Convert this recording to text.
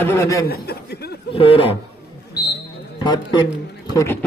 Bhanjan 16 13 16.